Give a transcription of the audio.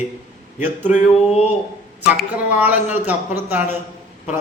എത്രയോ ചക്രവാളങ്ങൾക്കപ്പുറത്താണ്.